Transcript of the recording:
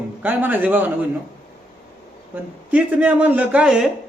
काय म्हणायचं बाबा ना बहिणो, पण तीच मी म्हणलं काय आहे.